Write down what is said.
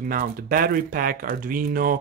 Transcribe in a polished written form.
Mount the battery pack, Arduino,